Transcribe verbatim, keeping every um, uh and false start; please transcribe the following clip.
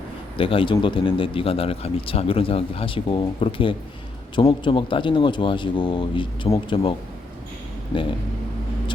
내가 이 정도 되는데 네가 나를 감히 차, 이런 생각 하시고 그렇게 조목조목 따지는 거 좋아하시고 조목조목 네.